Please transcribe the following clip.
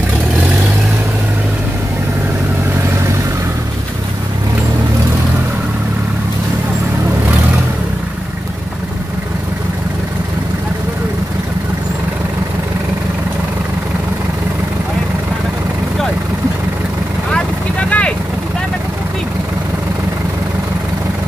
Habis kita, guys. Kita ada ke kuping.